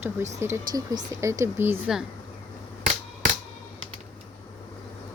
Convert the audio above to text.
হয়েছে, এটা ঠিক হয়েছে, এটা ভিজা।